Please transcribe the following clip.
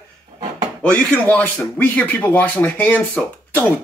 Well, you can wash them. We hear people wash them with hand soap. Don't